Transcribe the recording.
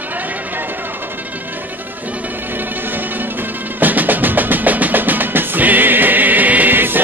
Sí.